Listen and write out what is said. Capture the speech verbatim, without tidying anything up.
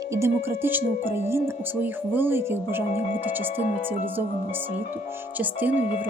І демократична Україна у своїх великих бажаннях бути частиною цивілізованого світу, частиною.